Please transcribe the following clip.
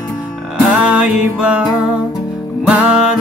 Ay iba.